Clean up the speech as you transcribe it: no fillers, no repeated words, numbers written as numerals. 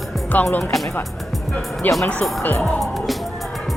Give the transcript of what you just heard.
กองรวมกันไว้ก่อน เดี๋ยวมันสุกเกิน